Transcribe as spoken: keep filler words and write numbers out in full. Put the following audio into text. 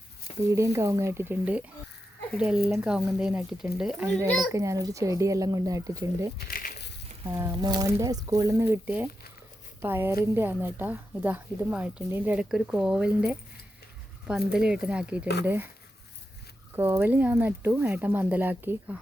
ഇവിടെയും കവുങ്ങ് നട്ടിട്ടുണ്ട്. ഇവിടെ എല്ലാം കവുങ്ങും തൈ നട്ടിട്ടുണ്ട്. അതിന്റെ ഇടയ്ക്ക് ഞാനൊരു ചെടിയെല്ലാം കൊണ്ട് നട്ടിട്ടുണ്ട്. മോന്റെ സ്കൂളിൽ നിന്ന് കിട്ടിയ പയറിന്റെ ആണ് കേട്ടോ. ഇതാ ഇതും വാങ്ങിയിട്ടുണ്ട്. ഇതിന്റെ ഇടയ്ക്കൊരു കോവലിന്റെ പന്തൽ ഏട്ടനാക്കിയിട്ടുണ്ട്. കോവൽ ഞാൻ നട്ടു, ഏട്ടൻ പന്തലാക്കി.